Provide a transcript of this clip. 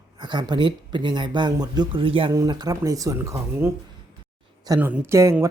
อาคารพาณิชย์เป็นยังไงบ้างหมดยุคหรือยังนะครับ ในส่วนของ ถนนแจ้งวั